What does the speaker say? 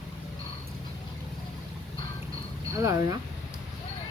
อร่อยนะ